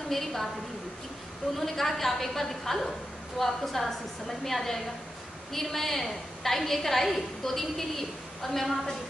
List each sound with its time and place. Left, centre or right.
0.1 s a woman's voice: centre
1.6 s a woman's voice: centre